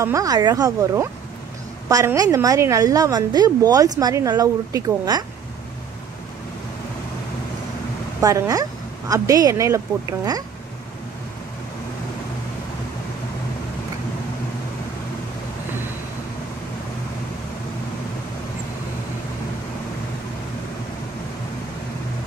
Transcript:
அழகாக வரும். பாருங்கள், இந்த மாதிரி நல்லா வந்து பால்ஸ் மாதிரி நல்லா உருட்டிக்கோங்க. பாருங்கள், அப்படியே எண்ணெயில் போட்டுருங்க.